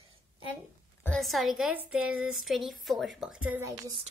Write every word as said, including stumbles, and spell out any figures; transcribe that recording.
And uh, sorry guys, there is twenty-four boxes. I just